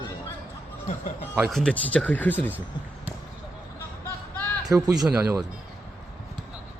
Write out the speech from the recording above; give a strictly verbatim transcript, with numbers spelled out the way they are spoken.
아니, 근데 진짜 그게 클 수도 있어. 태우 포지션이 아니어가지고.